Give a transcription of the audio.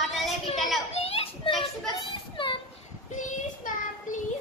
Text books. Please ma'am, please.